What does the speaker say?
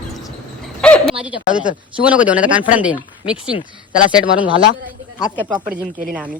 माझी चप्पल शिवू नको देऊ, नाही कॉन्फिडन्स देईन. मिक्सिंग. चला, सेट मारून झाला. आज काय प्रॉपर जिम केली ना आम्ही.